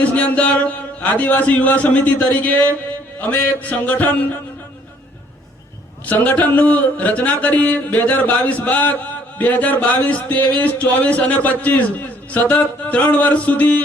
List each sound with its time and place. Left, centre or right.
0.0 s a man's voice: centre
6.1 s a man's voice: centre